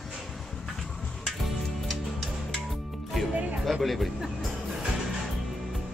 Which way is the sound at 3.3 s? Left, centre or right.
Right.